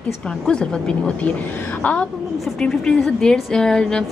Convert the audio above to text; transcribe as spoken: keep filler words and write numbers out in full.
इस प्लांट को ज़रूरत भी नहीं होती है। आप फिफ्टीन फिफ्टीन जैसे डेढ़।